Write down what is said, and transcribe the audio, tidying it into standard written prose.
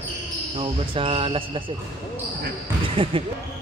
Over sa last-last eh.